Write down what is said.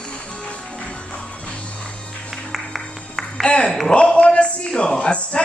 And Rocco Nacino as